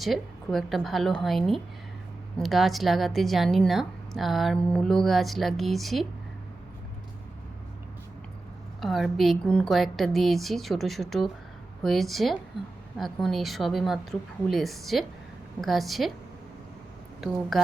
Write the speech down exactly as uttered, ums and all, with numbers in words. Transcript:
খুব একটা ভালো হয়নি, গাছ লাগাতে জানি না। আর মূলো গাছ লাগিয়েছি, আর বেগুন কয়েকটা দিয়েছি, ছোট ছোট হয়েছে। এখন এই সবে মাত্র ফুল এসছে গাছে। তো।